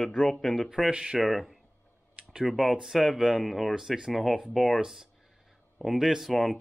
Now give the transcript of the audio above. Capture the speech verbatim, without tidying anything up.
Drop in the pressure to about seven or six and a half bars on this one.